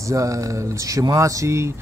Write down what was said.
الشماسي.